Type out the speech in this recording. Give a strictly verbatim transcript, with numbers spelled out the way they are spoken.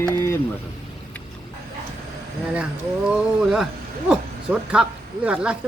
นว่าซั่น เนี่ยเนี่ยโอ้เด้อโอ้สดคักเลือดไหล